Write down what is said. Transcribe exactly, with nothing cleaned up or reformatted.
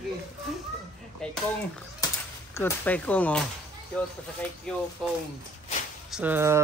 Kay Kong. Cute pa Kong oh. Cute pa sa kay Q Kong. So.